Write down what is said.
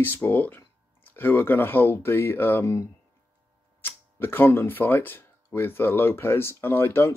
Sport, who are going to hold the Conlan fight with Lopez, and I don't